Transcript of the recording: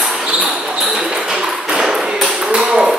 Isso.